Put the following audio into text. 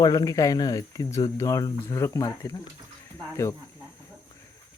पडलं की काय नाही, ती झुरक मारते ना ते बघ.